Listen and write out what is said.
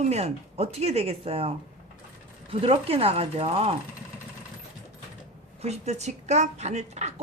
어떻게 되겠어요? 부드럽게 나가죠. 90도 직각 바늘 딱.